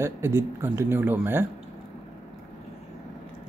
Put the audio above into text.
Edit continue လုပ်မယ်။